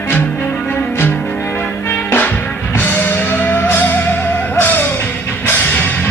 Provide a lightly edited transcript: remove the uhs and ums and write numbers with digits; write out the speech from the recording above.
(no speech)